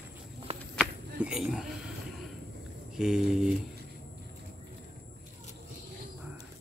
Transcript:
Iki.